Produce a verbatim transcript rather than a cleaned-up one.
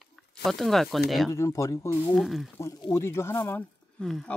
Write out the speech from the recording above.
어떤 거 할 건데요? 앵두주는 버리고 이거 음, 음. 오디주 하나만. 음.